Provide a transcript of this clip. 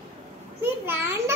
మీరు.